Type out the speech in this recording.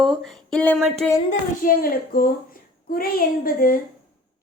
இல்லை மற்ற எந்த விஷயங்களுக்கோ குறை என்பது.